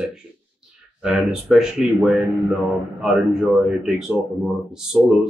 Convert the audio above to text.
Section. And especially when Arinjoy takes off on one of his solos.